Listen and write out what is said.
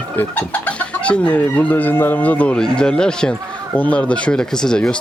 Ettim. Şimdi buldozerlarımıza doğru ilerlerken onları da şöyle kısaca göstereyim.